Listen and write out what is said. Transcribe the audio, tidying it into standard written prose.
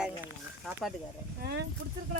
சாப்பாட்டுக்காரர். பிடிச்சிருக்கலாம்.